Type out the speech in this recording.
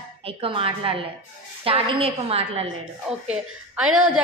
ఎక్కువ మాట్లాడలేదు, స్టార్టింగ్ ఎక్కువ మాట్లాడలేడు. ఓకే, ఆయన.